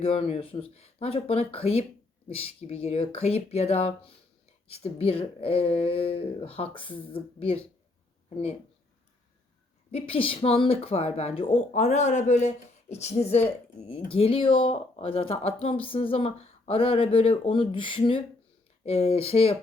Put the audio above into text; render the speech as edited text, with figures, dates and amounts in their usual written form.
Görmüyorsunuz. Daha çok bana kayıpmış gibi geliyor. Kayıp ya da işte bir haksızlık, bir hani bir pişmanlık var bence. O ara ara böyle içinize geliyor. Zaten atmamışsınız ama ara ara böyle onu düşünüp şey.